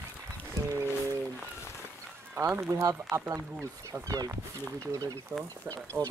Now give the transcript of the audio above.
And we have upland goose as well, maybe you already saw.